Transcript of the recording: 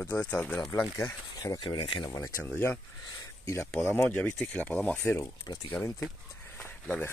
Todas estas de las blancas, fijaros que berenjenas van echando ya. Y las podamos, ya visteis que las podamos a cero prácticamente. Las